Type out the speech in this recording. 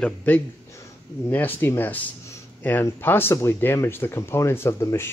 A big nasty mess and possibly damage the components of the machine.